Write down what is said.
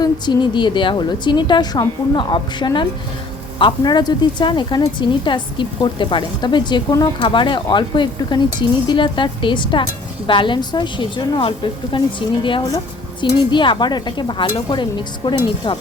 চিনি দিয়ে দেওয়া হলো। চিনিটা সম্পূর্ণ অপশনাল, আপনারা যদি চান এখানে চিনিটা স্কিপ করতে পারেন, তবে যে কোনো খাবারে অল্প একটুখানি চিনি দিলে তার টেস্টটা ব্যালেন্স হয়, সেজন্য অল্প একটুখানি চিনি দেওয়া হলো। চিনি দিয়ে আবার এটাকে ভালো করে মিক্স করে নিতে হবে।